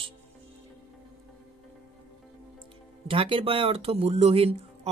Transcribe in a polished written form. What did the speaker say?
ঢাকের বায়া অর্থ মূল্যহীন।